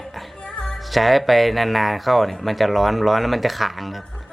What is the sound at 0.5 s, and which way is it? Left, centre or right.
Music, centre.